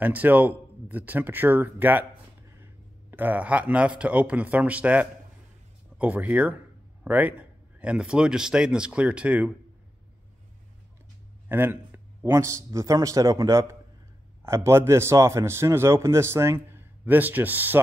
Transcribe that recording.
until the temperature got hot enough to open the thermostat over here, right? And the fluid just stayed in this clear tube. And then once the thermostat opened up, I bled this off, and as soon as I opened this thing, this just sucked.